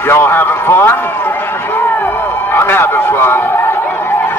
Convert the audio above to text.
Y'all having fun? I'm having fun.